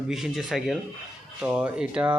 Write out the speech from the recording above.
20 ইঞ্চি cycle. তো এটা।